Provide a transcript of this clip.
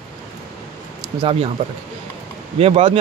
बस आप यहाँ पर रखें। मैं बाद में।